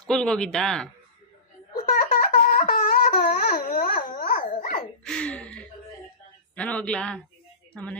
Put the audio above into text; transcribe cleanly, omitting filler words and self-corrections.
ಸ್ಕೂಲ್ಗೆ ಹೋಗಿದ್ದಾ? ನಾನು ಹೋಗ್ಲಾ? ನಮ್ಮನೆ.